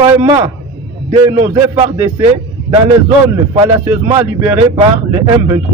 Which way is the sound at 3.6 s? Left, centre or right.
Centre.